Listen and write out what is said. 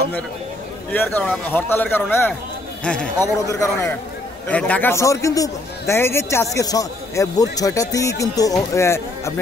আপনার ইয়ের কারণে, হরতালের কারণে, অবরোধের কারণে। ঢাকা শহর কিন্তু দেখা গেছে আজকে ভোর 6টাতেই কিন্তু।